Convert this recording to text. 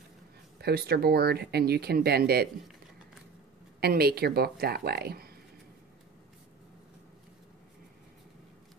poster board, and you can bend it and make your book that way.